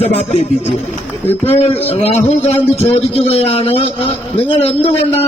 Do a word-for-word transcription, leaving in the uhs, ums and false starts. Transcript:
जवाब दे दीजिए। ഇപ്പോൾ രാഹുൽ ഗാന്ധി ചോദിക്കുകയാണ്, നിങ്ങൾ എന്തുകൊണ്ടാണ്